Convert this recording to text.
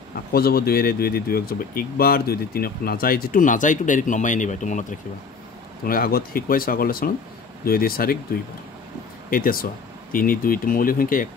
আকৌ যাব দুয়েৰে, দুয়েদি দুয়ক যাব একবাৰ, দুই দি তিনিক নাযায়, যিটো নাযায় এইটো ডাইৰেক্ট নমাই আনিবা, এইটো মনত ৰাখিবা। তোমালোকে আগত শিকোৱাইছোঁ আগৰ লেচনত। দুয়েদি চাৰিক দুইবাৰ। এতিয়া চোৱা, তিনি দুইটো মৌলিক সংখ্যা এক।